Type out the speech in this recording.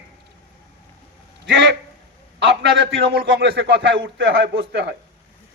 যে আপনাদের তৃণমূল কংগ্রেসের কথায় উঠতে হয়, বসতে হয়।